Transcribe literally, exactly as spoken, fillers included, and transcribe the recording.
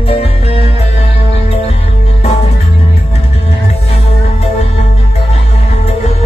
(no speech)